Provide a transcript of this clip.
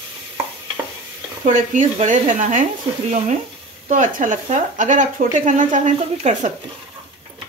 थोड़े पीस बड़े रहना है सुथरियों में तो अच्छा लगता। अगर आप छोटे करना चाहें तो भी कर सकते हैं।